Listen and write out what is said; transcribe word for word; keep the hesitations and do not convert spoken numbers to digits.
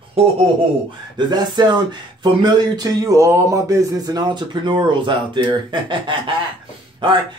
Oh, does that sound familiar to you? All my business and entrepreneurials out there. All right.